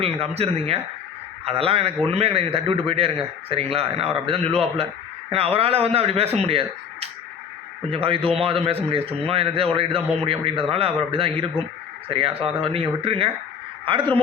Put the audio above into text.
எனக்கு அனுப்பிச்சிருந்தீங்க. அதெல்லாம் எனக்கு ஒன்றுமே கிடையாது, தட்டி விட்டு போயிட்டே இருங்க, சரிங்களா? ஏன்னா அவர் அப்படி தான் சொல்லுவாப்புல. ஏன்னா அவரால் வந்து அப்படி பேச முடியாது, கொஞ்சம் கவித்துவமாக எதுவும் பேச முடியாது, சும்மா என்னத்தையும் உலகிட்டு தான் போக முடியும் அப்படின்றதுனால அவர் அப்படி தான் இருக்கும், சரியா? ஸோ அதை வந்து நீங்கள் விட்டுருங்க. அடுத்து ரொம்ப.